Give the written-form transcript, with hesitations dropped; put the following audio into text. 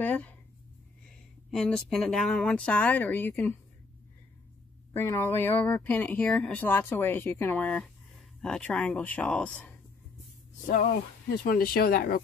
Bit and just pin it down on one side, or you can bring it all the way over, pin it here. There's lots of ways you can wear triangle shawls. So I just wanted to show that real